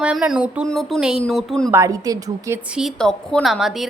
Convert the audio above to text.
আমরা নতুন নতুন এই নতুন বাড়িতে ঢুকেছি, তখন আমাদের।